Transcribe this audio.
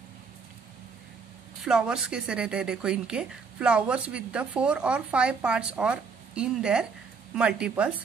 Flowers कैसे रहते हैं देखो इनके, flowers with the 4 और 5 पार्ट्स और in their multiples.